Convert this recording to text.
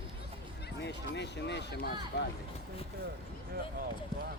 Нижче, нижче, нижче, Макс, падай.